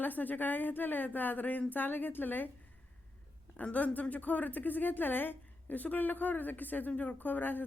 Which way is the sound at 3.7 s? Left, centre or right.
Left.